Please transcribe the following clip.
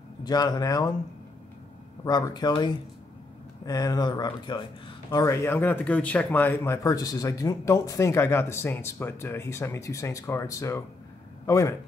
Jonathan Allen, Robert Kelly, and another Robert Kelly. All right, yeah, I'm going to have to go check my purchases. I don't think I got the Saints, but he sent me two Saints cards, so... Oh, wait a minute.